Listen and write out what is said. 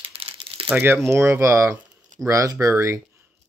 I get more of a raspberry.